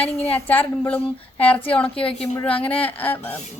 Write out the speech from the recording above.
ഞാനിങ്ങനെ അച്ചാറിടുമ്പോഴും ഇറച്ചി ഉണക്കി വെക്കുമ്പോഴും അങ്ങനെ.